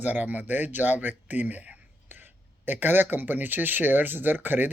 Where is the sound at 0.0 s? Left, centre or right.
Right.